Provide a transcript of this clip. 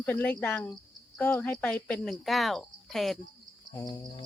เป็นเลขดัง ก็ให้ไปเป็น19แทน อ๋อ